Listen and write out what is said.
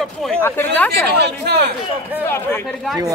I could have got that. I could have got.